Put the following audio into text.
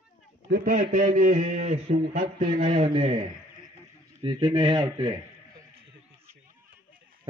Keeper teni hi sung khat peng ahi ne. Ti chu nei heu te.